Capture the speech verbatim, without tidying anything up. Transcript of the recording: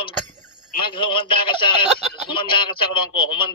Maghumanda ka sa, humanda ka sa kawang ko, humanda.